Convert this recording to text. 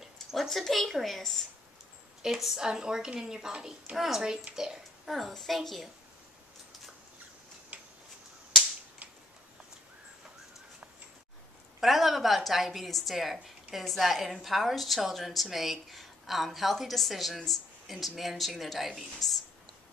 What's a pancreas? It's an organ in your body, and it's right there. Oh, thank you. What I love about Diabetes Dare is that it empowers children to make healthy decisions into managing their diabetes.